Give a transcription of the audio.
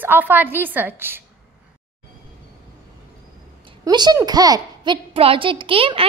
Of our research. Mission Ghar with Project Game.